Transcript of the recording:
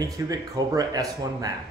Anycubic Kobra S1 Max.